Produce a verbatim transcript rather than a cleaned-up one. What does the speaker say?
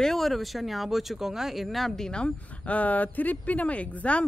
ஒரே ஒரு விஷயம் ஞாபகம் வச்சுக்கோங்க, என்ன அப்படின்னா திருப்பி நம்ம எக்ஸாம்.